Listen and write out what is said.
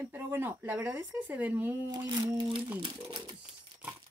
Pero bueno, la verdad es que se ven muy, muy lindos.